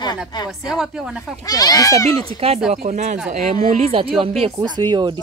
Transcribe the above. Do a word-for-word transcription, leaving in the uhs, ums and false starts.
Wanapewa, si hawa pia wanafaa kupewa Disability card wako nazo. Eh, muuliza tuambie kuhusu hiyo.